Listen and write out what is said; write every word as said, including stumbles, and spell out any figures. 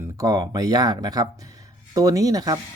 ก็ไม่ยากนะครับ ตัวนี้นะครับ